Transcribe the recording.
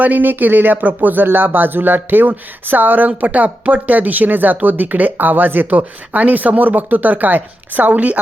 शिवानीने केलेल्या प्रपोजलला बाजूला ठेवून सारंग पटापट त्या दिशेने जातो, तिकडे आवाज येतो आणि समोर बघतो तर काय, सावली.